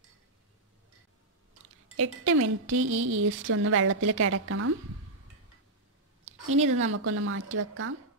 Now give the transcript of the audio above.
8 minute ഈ east ഒന്ന് വെള്ളത്തിൽ കിടക്കണം. ഇനി ഇത് നമുക്കൊന്ന് മാറ്റി വെക്കാം.